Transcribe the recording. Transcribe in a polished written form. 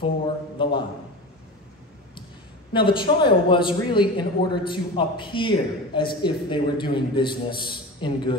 For the lie. Now, the trial was really in order to appear as if they were doing business in good.